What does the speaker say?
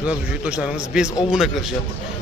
Yurtdoshlarimiz bez obuna ko'rishyapti.